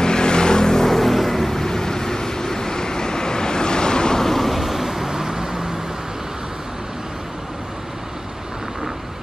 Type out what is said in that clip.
(no speech)